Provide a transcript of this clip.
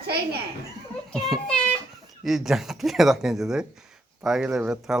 ই জাঙ্কিয়ে রাখেছে দেখ, পা গেলে ব্যথা।